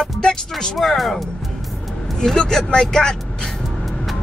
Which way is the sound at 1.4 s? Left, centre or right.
Centre.